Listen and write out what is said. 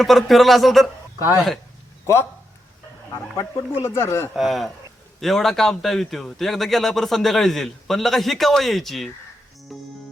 परत फिरवलं असेल तर? काय? कॉक. अरे पटपट बोलत जा रे. एवढा काम टाईम येतो ते एकदा गेला परत संध्याकाळी येईल, पण लगा ही कवा यायची?